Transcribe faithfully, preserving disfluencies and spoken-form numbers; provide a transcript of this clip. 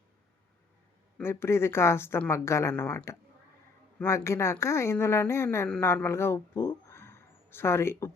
ఇప్పుడు ఇది కాస్త మగ్గాలన్నమాట. మగ్గినాక ఇందులోనే నేను నార్మల్గా ఉప్పు, సారీ.